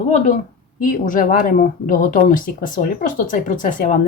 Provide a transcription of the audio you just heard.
Воду і вже варимо до готовності квасолі. Просто цей процес я вам не